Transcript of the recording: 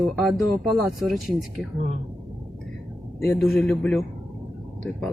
А до палацу Рачинських. Я дуже люблю той палац.